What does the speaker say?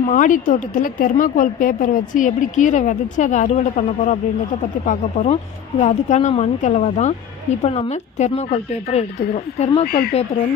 மாடி தோட்டத்தில் thermocol paper வச்சு எப்படி கீரை விதைச்சி அதை அறுவடை பண்ண போகிறோம் அப்படின்றத பற்றி பார்க்க போகிறோம். இது அதுக்கான மண் கலவை தான். இப்போ நம்ம தெர்மாக்கோல் பேப்பரை எடுத்துக்கிறோம். தெர்மாக்கோல் பேப்பர் வந்து